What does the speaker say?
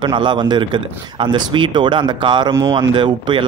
நல்லா வந்து இருக்குது. அந்த ஸ்வீட்டோட அந்த காரமும் அந்த உப்பு.